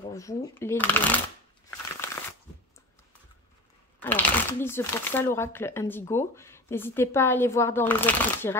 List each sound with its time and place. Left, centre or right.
0.1 s speech: centre
4.0 s speech: centre